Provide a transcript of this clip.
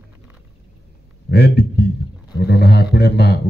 We ndiki tondũ ona hakũrema.